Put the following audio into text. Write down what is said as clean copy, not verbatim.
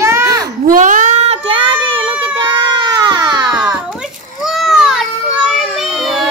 Wow, Daddy, look at that. Which one for me?